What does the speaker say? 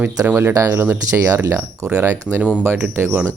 ഇത്രയും വലിയ ടാങ്കിലൊന്നും ഇട്ട് ചെയ്യാറില്ല. കൊറിയർ അയക്കുന്നതിന് മുമ്പായിട്ട് ഇട്ടേക്കുവാണ്.